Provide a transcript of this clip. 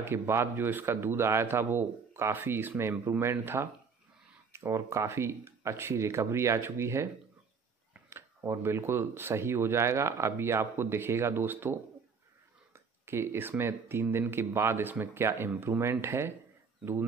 के बाद जो इसका दूध आया था वो काफ़ी इसमें इम्प्रूवमेंट था और काफ़ी अच्छी रिकवरी आ चुकी है और बिल्कुल सही हो जाएगा। अभी आपको दिखेगा दोस्तों कि इसमें 3 दिन के बाद इसमें क्या इम्प्रूवमेंट है दूध।